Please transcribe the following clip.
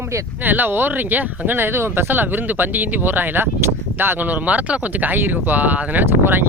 முடியாது. என்ன எல்லாம் ஓடுறீங்க? அங்கே நான் எதுவும் ஸ்பெஷலாக விருந்து பந்தி கிந்தி போடுறாங்களா? இந்தா அங்கே ஒரு மரத்தில் கொஞ்சம் காய் இருக்குப்பா, அதை நினச்சி போகிறாங்க.